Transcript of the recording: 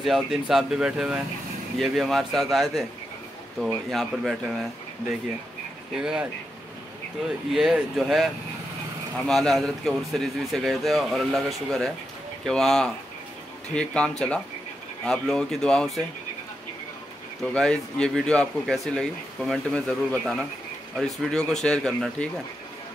ज़ियाउद्दीन साहब भी बैठे हुए हैं, ये भी हमारे साथ आए थे तो यहाँ पर बैठे हुए हैं, देखिए। ठीक है। तो ये जो है हम आला हज़रत के उर्स रिज़वी से गए थे और अल्लाह का शुक्र है कि वहाँ ठीक काम चला आप लोगों की दुआओं से। तो गाइज़ ये वीडियो आपको कैसी लगी कमेंट में ज़रूर बताना और इस वीडियो को शेयर करना, ठीक है।